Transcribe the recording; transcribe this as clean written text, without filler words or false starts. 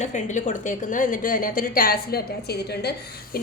ഫ്രണ്ടിൽ കൊടുത്തേക്കുന്നത്. എന്നിട്ട് അതിനകത്തൊരു ടാസിലും അറ്റാച്ച് ചെയ്തിട്ടുണ്ട്. പിന്നെ.